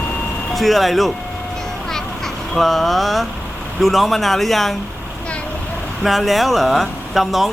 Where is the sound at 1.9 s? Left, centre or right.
Centre.